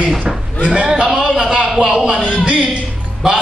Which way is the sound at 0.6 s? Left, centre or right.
Right.